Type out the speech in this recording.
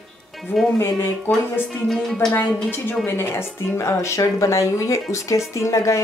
वो मैंने कोई आस्तीन नहीं बनाए। नीचे जो मैंने आस्तीन शर्ट बनाई हुई है उसके आस्तीन लगाए।